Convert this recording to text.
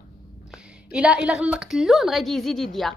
الا غلقت اللون غادي يزيد يضيق.